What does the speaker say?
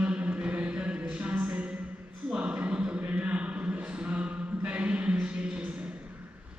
Pentru Egalitate de Șanse foarte multă vreme a avut un personal în care nimeni nu știe ce este.